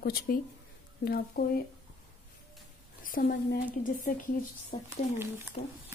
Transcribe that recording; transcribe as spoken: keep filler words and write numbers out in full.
कुछ भी जो आपको समझ में आए कि जिससे खींच सकते हैं हम इसको।